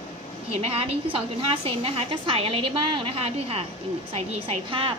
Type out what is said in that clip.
เห็นไหมคะ นี่คือ 2.5 เซนนะคะ จะใส่อะไรได้บ้างนะคะด้วยค่ะ ใส่ดีใส่ภาพ